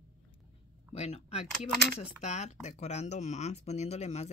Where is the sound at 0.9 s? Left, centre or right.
Left.